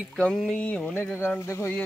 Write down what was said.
कमी होने के कारण देखो ये।